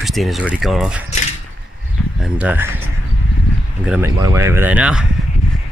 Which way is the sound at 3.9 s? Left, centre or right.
Centre.